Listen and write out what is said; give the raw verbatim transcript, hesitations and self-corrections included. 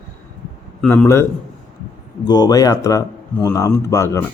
നമ്മൾ ഗോവ യാത്ര മൂന്നാമത് ഭാഗമാണ്.